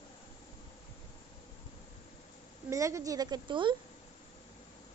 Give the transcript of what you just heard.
மிளகு ஜீரகத்தூள்.